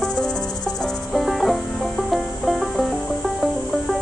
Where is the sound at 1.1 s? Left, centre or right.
Centre.